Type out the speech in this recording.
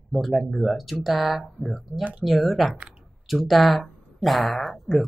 Một lần nữa chúng ta được nhắc nhớ rằng chúng ta đã được.